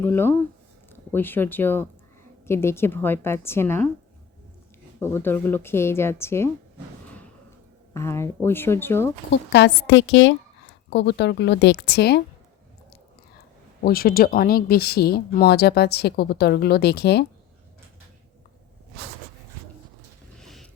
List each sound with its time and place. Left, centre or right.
0.0 s a woman's voice: centre
4.9 s a woman's voice: centre
7.9 s a woman's voice: centre
9.3 s a woman's voice: left
13.8 s speech: left
20.4 s a sound: centre